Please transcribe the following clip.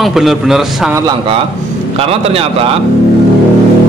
Benar-benar sangat langka karena ternyata.